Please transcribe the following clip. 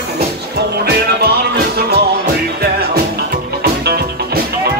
It's cold in the bottom, it's a long way down.